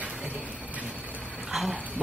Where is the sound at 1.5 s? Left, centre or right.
Centre.